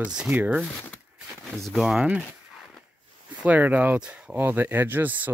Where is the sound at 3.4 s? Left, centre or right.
Right.